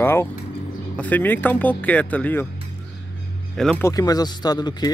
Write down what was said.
A fêmea que tá um pouco quieta ali, ó. Ela é um pouquinho mais assustada do que